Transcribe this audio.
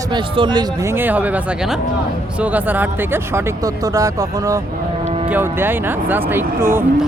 40 ভেঙেই হবে বেচা কেনা চৌগাছার হাট থেকে। সঠিক তথ্যটা কখনো কেউ দেয় না, জাস্ট একটু।